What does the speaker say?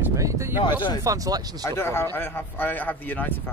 Mate. You've got some fan selection stuff. I don't have. I have the United fan.